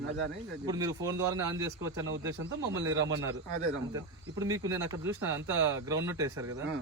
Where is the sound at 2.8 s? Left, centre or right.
Right.